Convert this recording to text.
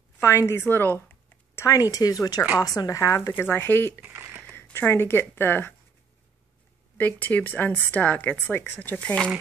Find these little tiny tubes, which are awesome to have because I hate trying to get the big tubes unstuck. It's like such a pain.